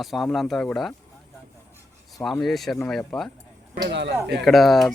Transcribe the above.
స్వాములంతా కూడా స్వామి శరణమయ్యప్ప. ఇక్కడ.